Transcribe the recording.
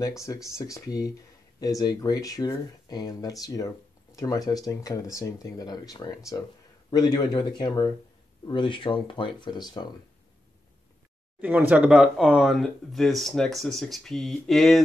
Nexus 6P is a great shooter, and that's, you know, through my testing, kind of the same thing that I've experienced. So really do enjoy the camera. Really strong point for this phone. The thing I want to talk about on this Nexus 6P is